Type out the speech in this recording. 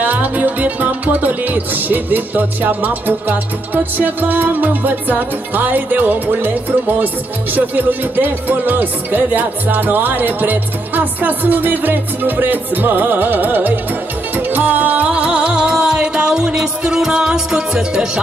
Am iubit, m-am potolit și de tot ce-am apucat, tot ceva am învățat. Haide, omule frumos, și-o fi lumii de folos, că viața nu are preț, asta-s lumii vreți, nu vreți, măi. Hai, da unii struna ascuțită.